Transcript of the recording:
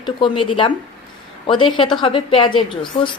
একটু কমিয়ে দিলাম। ওদের খেতে হবে পেঁয়াজের জুস।